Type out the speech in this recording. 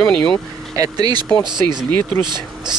Nenhum, é 3.6 litros,